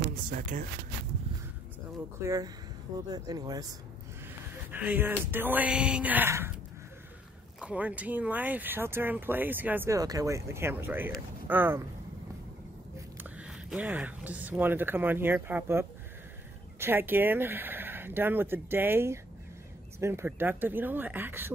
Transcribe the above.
One second. Is that a little clear? A little bit? Anyways. How you guys doing? Quarantine life, shelter in place. You guys good? Okay, wait, the camera's right here. Yeah, just wanted to come on here, pop up, check in. Done with the day. It's been productive. You know what? Actually,